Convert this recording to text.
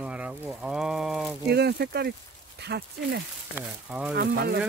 하라고. 아, 이건 색깔이 다 진해. 예, 아유, 안 말라서.